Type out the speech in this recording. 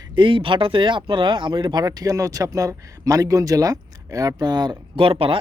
এই ভাটাতে আপনারা, আমার এটা ভাটার ঠিকানা হচ্ছে আপনার মানিকগঞ্জ জেলা, আপনার গড়পাড়া।